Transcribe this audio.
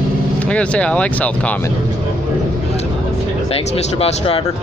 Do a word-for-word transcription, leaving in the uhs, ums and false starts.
I gotta say, I like South Common. Thanks, Mister Bus Driver.